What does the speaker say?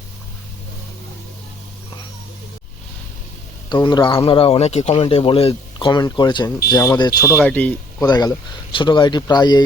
তো বন্ধুরা, আপনারা অনেকে কমেন্টে কমেন্ট করেছেন যে আমাদের ছোটো গাড়িটি কোথায় গেল। ছোটো গাড়িটি প্রায় এই।